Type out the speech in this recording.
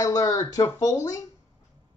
Tyler Toffoli.